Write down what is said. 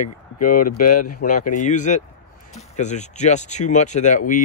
Go to bed. We're not going to use it because there's just too much of that weed.